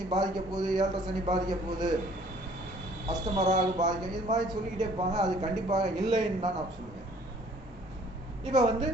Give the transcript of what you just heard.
பாதிக்க போகுது, ஏழரை சனி பாதிக்க போகுது, அஷ்டம ராகு பாதிக்கும், இது மாதிரி சொல்லிக்கிட்டே இருப்பாங்க. அது கண்டிப்பாக இல்லைன்னு தான் நான் சொல்லுவேன். இப்போ வந்து.